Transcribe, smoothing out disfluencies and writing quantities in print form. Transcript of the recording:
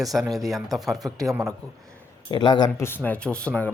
అనేది ఎంత పర్ఫెక్ట్గా మనకు ఎలా కనిపిస్తున్నాయో చూస్తున్నా.